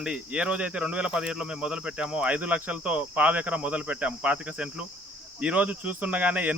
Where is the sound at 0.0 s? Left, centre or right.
Centre.